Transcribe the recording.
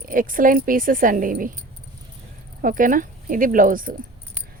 Excellent pieces అండి ఇవి, ఓకేనా? ఇది బ్లౌజ్.